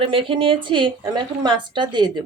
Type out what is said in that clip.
মেখে নিয়েছি, আমি এখন মাছটা দিয়ে দেব।